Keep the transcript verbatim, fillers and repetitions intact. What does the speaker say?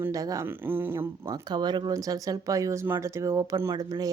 ಅಂದಾಗ ಕವರ್ಗಳು ಒಂದು ಸ್ವಲ್ಪ ಸ್ವಲ್ಪ ಯೂಸ್ ಮಾಡಿರ್ತೀವಿ, ಓಪನ್ ಮಾಡಿದ್ಮೇಲೆ.